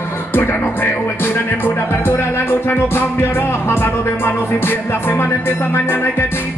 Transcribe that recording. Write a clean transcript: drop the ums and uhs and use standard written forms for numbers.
Yo ya no creo en cura ni en Buda, perdura la lucha no cambiará. Atado de manos y pies, la semana empieza mañana, hay que.